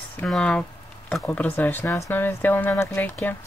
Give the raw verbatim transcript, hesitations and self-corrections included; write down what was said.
На такой прозрачной основе сделаны наклейки.